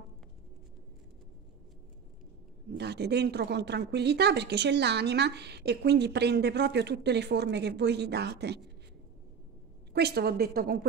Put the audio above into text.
Andate dentro con tranquillità perché c'è l'anima e quindi prende proprio tutte le forme che voi gli date. Questo vi ho detto, con